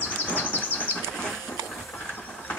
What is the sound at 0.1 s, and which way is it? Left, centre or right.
Train, left.